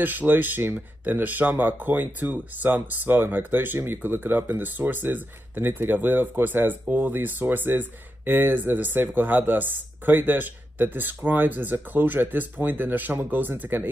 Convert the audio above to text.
Shloshim, the neshama, according to some Svarim HaKadoshim, you could look it up in the sources. The Nitei Gavriel, of course, has all these sources, is the Sefer called Hadas Kodesh, that describes as a closure. At this point, the neshama goes into Gan.